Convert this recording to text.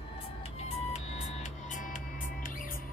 (no speech)